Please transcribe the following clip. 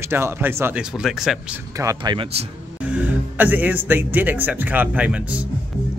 Doubt a place like this would accept card payments. As it is, they did accept card payments.